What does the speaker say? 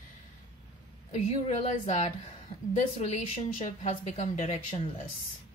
You realize that this relationship has become directionless.